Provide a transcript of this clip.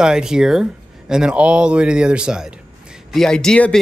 Side here, and then all the way to the other side. The idea being